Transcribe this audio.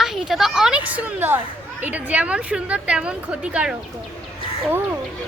এটা তো অনেক সুন্দর। এটা যেমন সুন্দর তেমন ক্ষতিকারক। ও।